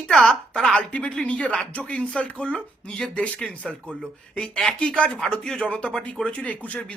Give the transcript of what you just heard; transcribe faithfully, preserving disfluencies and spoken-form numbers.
এটা তারা আলটিমেটলি নিজের রাজ্যকে ইনসাল্ট করলো, নিজের দেশকে ইনসাল্ট করলো। এই একই কাজ ভারতীয় জনতা পার্টি করেছিল একুশের।